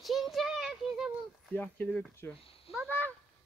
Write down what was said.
İkinci ayak izi bu. Siyah kelebek uçuyor. Baba.